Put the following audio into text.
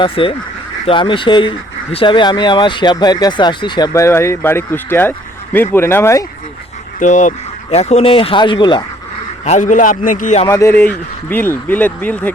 আছে। তো আমি সেই হিসাবে আমি আমার শিহাব ভাইয়ের কাছে আসছি। শিহাব ভাইয়ের বাড়ি কুষ্টিয়ায় মিরপুরে, না ভাই? তো এখন এই হাঁসগুলা আপনি কি আমাদের এই বিল থেকে?